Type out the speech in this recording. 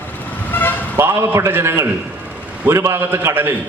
പാവപ്പെട്ട ജനങ്ങൾ, ഒരു ഭാഗത്ത് കടല്.